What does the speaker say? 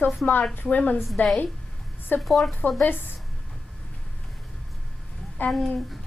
Of March, Women's Day, support for this and.